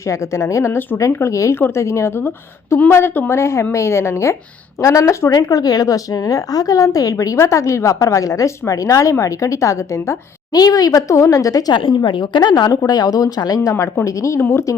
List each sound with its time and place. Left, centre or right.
0.0 s a woman's voice: left
1.5 s a woman's voice: left
7.3 s a woman's voice: left
10.5 s a woman's voice: left
13.7 s a woman's voice: left